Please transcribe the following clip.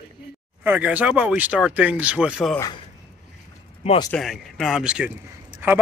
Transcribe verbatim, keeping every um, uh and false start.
All right, guys, how about we start things with a Mustang? No, I'm just kidding. How about